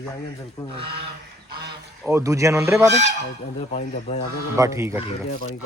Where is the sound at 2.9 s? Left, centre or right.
Right.